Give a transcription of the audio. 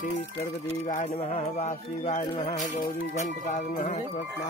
सर्वदेवाय नमः, वासुदेवाय नमः, गौरी गणपताय नमः।